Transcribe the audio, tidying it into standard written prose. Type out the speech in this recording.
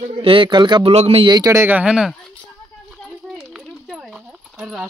ए कल का ब्लॉग में यही चढ़ेगा है ना?